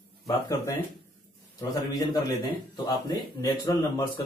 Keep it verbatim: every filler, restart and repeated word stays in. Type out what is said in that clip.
बात करते हैं, थोड़ा सा रिवीजन कर लेते हैं। तो आपने नेचुरल नंबर्स का।